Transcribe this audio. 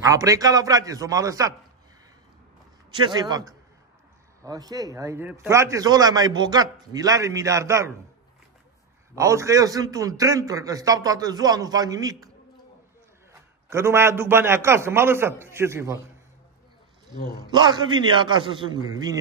A plecat la frate, s-o m-a lăsat. Ce să-i fac? Așa e, ai dreptate. Frate, ăla e mai bogat, el are miliardarul. Auzi că eu sunt un trântor, că stau toată ziua, nu fac nimic. Că nu mai aduc bani acasă, m-a lăsat. Ce să-i fac? Nu. Lasă că vine acasă singur, vine.